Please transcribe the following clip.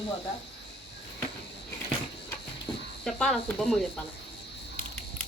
పోతా. చెప్పాలా సుబ్బమ్మ చెప్పాలా?